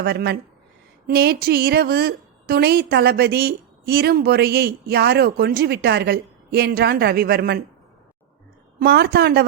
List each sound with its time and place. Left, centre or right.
0.0 s a woman's voice: right
8.8 s a woman's voice: right